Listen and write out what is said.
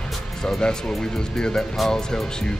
So that's what we just did. That pause helps you.